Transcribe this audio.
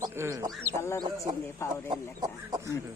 Colour వచ్చింది పావురేం లెక్క.